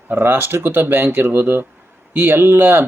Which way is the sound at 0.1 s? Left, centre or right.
Right.